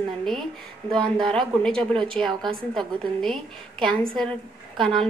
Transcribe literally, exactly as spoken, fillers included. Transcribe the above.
దాని ద్వారా గుండె జబ్బులు వచ్చే అవకాశం తగ్గుతుంది. క్యాన్సర్ కణాలు.